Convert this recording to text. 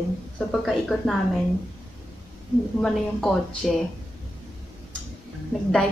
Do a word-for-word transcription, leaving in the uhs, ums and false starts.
So pagkaikot namin, umano yung kotse. Nag-dive.